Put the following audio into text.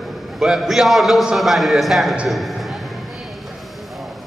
But we all know somebody that's happened to.